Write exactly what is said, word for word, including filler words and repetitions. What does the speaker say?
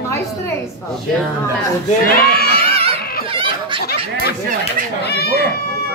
Nós três, O dedo. O dedo.